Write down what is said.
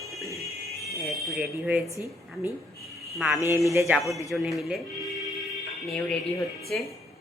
একটু রেডি হয়েছি আমি, মা মেয়ে মিলে যাব, দুজনে মিলে। মেয়েও রেডি হচ্ছে।